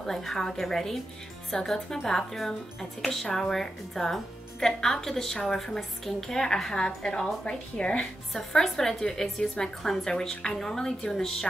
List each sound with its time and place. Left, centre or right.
0.0 s speech: centre
8.3 s speech: centre